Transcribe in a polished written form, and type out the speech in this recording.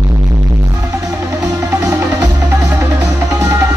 (no speech)